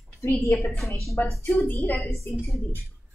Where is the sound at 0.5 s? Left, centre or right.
Centre.